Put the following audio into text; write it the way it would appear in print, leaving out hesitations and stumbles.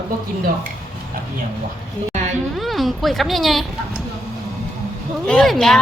บ่กินดอก ตับเอียงว่ะ คุยกับยังไง โอ้ยแม่